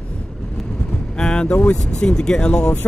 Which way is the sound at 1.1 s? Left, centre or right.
Centre.